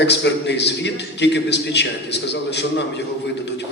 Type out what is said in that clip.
Експертний звіт, тільки без печаті. Сказали, що нам його видадуть.